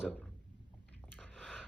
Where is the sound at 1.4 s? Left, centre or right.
Centre.